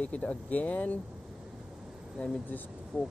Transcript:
Take it again. Let me just focus.